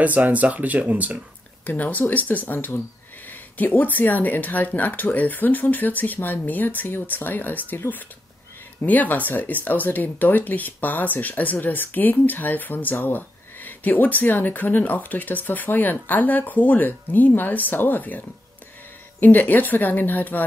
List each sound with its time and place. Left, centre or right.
0.0 s speech: right
1.7 s speech: left